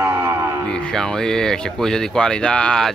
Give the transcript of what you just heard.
Bichão este, coisa de qualidade.